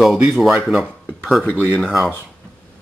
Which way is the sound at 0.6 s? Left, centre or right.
Centre.